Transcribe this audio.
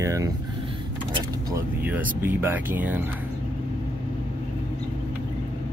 In. I have to plug the USB back in.